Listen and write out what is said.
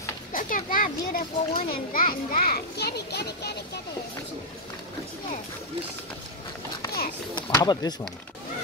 Look at that beautiful one and that and that. Get it, get it, get it, get it. Yes. Yes. How about this one?